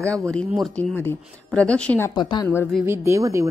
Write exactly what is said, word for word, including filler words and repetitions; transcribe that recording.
भागावरील मूर्तींमध्ये. प्रदक्षिणा पथांवर विविध देवदेवता.